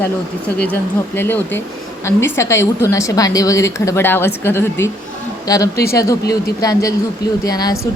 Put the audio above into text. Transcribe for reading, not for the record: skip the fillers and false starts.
चालू होती, सगळेजण झोपलेले होते आणि मी सकाळी उठून असे भांडे वगैरे खडबड आवाज करत होती, कारण प्रिशा झोपली होती, प्रांजल झोपली होती आणि आज.